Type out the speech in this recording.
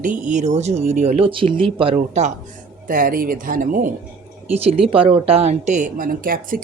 ఈరోజు వీడియోలో చిల్లీ పరోటా తయారీ విధానము. ఈ చిల్లీ పరోటా అంటే మనం క్యాప్సికమ్.